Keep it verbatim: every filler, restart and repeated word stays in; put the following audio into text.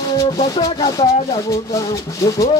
Kwa secretária de algodão, eu tô.